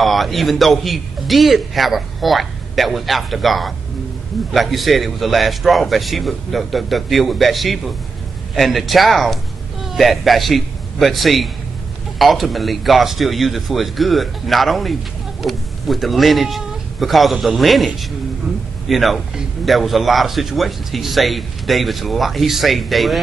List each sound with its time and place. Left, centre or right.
0.0 s a man's voice: centre